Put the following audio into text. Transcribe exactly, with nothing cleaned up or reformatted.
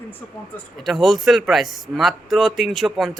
তিনশো পঞ্চাশ। এটা হোলসেল প্রাইস মাত্র তিনশো পঞ্চাশ।